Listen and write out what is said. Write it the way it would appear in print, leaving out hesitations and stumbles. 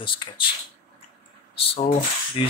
The sketch. So these